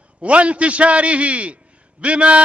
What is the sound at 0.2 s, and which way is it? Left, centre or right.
A man's voice, right.